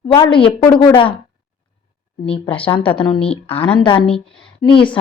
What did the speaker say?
వాళ్ళు ఎప్పుడు కూడా నీ ప్రశాంతతను, నీ ఆనందాన్ని, నీ